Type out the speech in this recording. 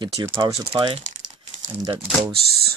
To your power supply, and that goes.